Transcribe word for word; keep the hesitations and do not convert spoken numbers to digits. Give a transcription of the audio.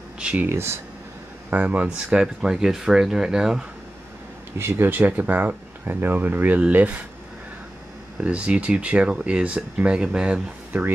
Cheese. I'm on Skype with my good friend right now. You should go check him out. I know him in real life. But his YouTube channel is Mega Man three.